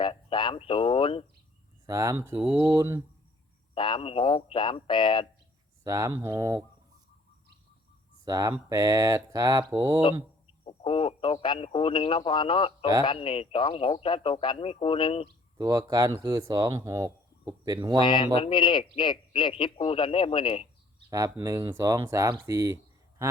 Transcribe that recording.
30 30 36 38 36 38ครับผม คู่โตกันคู่หนึ่งเนาะพอเนาะโตกันนี่26ซะโตกันมีคู่หนึ่ง ตัวกันคือ26เป็นห่วง แม่ มันบ่ มันมีเลข10คู่ตอนนี้มื้อนี่ ครับ 1 2 3 4